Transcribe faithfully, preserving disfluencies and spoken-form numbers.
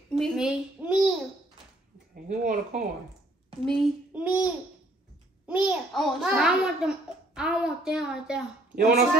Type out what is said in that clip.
Me. Me. Me. Okay, who want a corn? Me. Me. Me. I want I want them. I want them right there. You want no